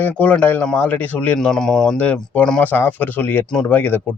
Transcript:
Coolant oil நம்ம already சொல்லியிருந்தோம். நம்ம வந்து போன மாதம் ஆஃபர் சொல்லி 800 ரூபாய்க்கு இதை.